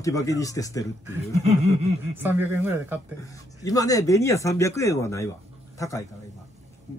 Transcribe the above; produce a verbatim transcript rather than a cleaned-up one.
キバキにして捨てるっていう。さんびゃくえんぐらいで買って。今ね、ベニヤさんびゃくえんはないわ。高いから今。